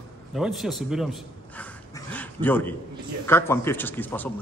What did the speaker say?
Давайте все соберемся. Георгий, как вам певческие способности?